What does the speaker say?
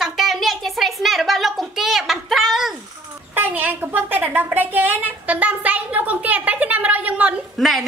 កង្កែវនេះជាស្រីស្នេហ៍របស់លោកគង្គាបានត្រូវ តែនេះឯងកំពុងតែដណ្ដឹងប្តីគេណា ដណ្ដឹងស្អីលោកគង្គាតែជាអ្នកមករកយើងមុន ណែ។